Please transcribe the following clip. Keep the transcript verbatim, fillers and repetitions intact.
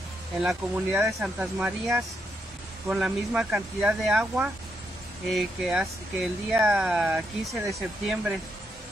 En la comunidad de Santas Marías, con la misma cantidad de agua eh, que, que el día quince de septiembre.